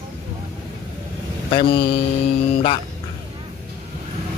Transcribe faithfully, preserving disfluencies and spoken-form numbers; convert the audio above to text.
Pemda.